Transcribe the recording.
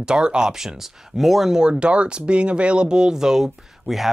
Dart options. More and more darts being available, though we have